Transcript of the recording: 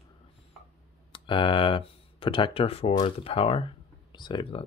Protector for the power. Save that.